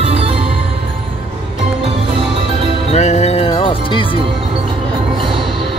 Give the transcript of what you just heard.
Man, I was teasing.